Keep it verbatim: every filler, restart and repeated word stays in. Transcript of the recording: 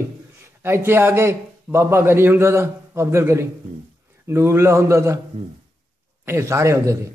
ایتھے آ کے بابا غنی ہوندا تا، عبدل غنی، نوراللہ ہوندا تا، ایہہ سارے ہوندے سی۔